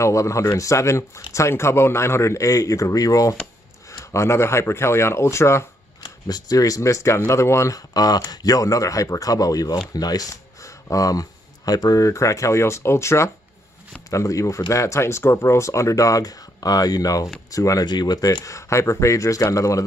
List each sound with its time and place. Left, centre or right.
0.0 s speech: left
4.1 s speech: left
6.0 s speech: left
17.8 s speech: left